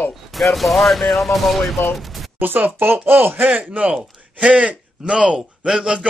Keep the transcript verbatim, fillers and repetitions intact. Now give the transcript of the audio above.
Got a All right, man, I'm on my way, Mo. What's up, folk? Oh, heck no. Heck no. Let, let's go.